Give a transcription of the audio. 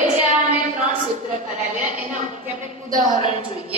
જે આ મેં ત્રણ સૂત્ર કરાવ્યા એના ઉપરથી આપણે ઉદાહરણ જોઈએ.